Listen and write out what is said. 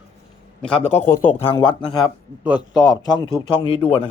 นะครับ แล้วก็โฆษกทางวัดนะครับ ตรวจสอบช่อง YouTube ช่องนี้ด่วนนะ